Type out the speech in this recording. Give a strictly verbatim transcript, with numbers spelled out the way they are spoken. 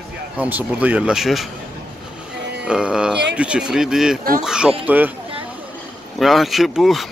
Hamısı burada yerləşir. Ee, duty free-dir, bookshop'dur. Yəni ki, bu.